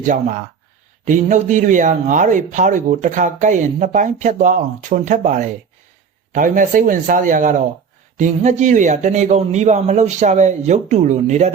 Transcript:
ကြောင့်ပါ။ဒီနှုတ်သီးတွေဟာငါးတွေဖားတွေကိုတစ်ခါကိုက်ရင်နှစ်ပိုင်းဖြတ်သွားအောင်ချွန်ထက်ပါတယ်။ဒါပေမဲ့စိတ်ဝင်စားစရာကတော့ဒီငှက်ကြီးတွေကတနေကုန်နီးပါးမလှုပ်ရှားပဲရုပ်တူလိုနေတတ်။